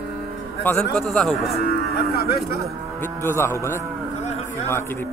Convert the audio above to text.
Fazendo quantas arrobas? 22 arrobas, né? Filmar aqui de